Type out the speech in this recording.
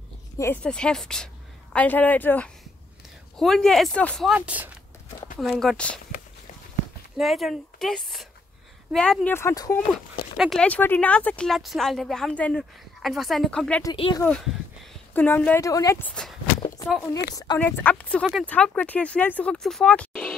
Hier ist das Heft. Alter, Leute. Holen wir es sofort. Oh mein Gott. Leute, und das werden wir Phantom dann gleich vor die Nase klatschen, Alter. Wir haben einfach seine komplette Ehre genommen, Leute. Und jetzt, so, und jetzt ab zurück ins Hauptquartier. Schnell zurück zu Forky.